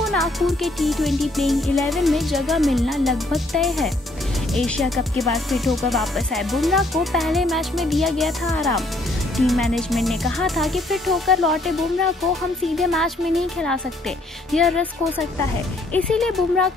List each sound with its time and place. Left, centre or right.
0.0 s music: centre
15.9 s music: centre